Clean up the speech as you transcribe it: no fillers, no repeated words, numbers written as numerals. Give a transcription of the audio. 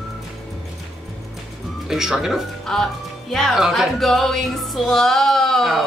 Are you strong enough? Yeah, okay. I'm going slow.